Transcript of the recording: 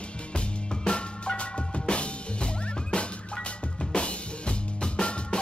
(no speech)